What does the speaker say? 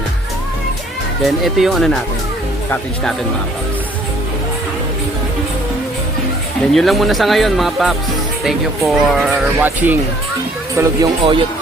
Then ito yung ano natin, cottage natin, mga paps. Then yun lang muna sa ngayon, mga paps. Thank you for watching. Tulog yung oyot.